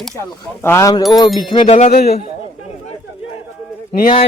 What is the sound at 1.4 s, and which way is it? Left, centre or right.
Wind chime, left.